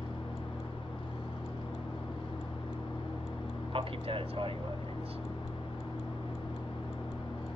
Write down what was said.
I'll keep that as audio evidence.